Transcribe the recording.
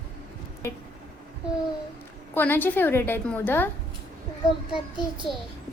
कोणाचे फेवरेट आहेत मोदक? गणपतीचे.